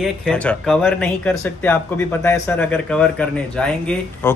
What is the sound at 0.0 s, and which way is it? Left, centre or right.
Speech, centre.